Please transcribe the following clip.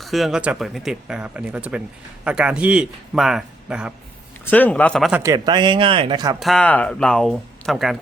เครื่องก็จะเปิดไม่ติดนะครับ อันนี้ก็จะเป็นอาการที่มานะครับ ซึ่งเราสามารถสังเกตได้ง่าย ๆนะครับ ถ้าเราทำการ